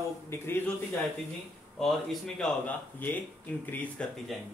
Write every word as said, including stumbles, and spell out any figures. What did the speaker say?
वो डिक्रीज होती जाती थी और इसमें क्या होगा, ये इंक्रीज करती जाएंगी।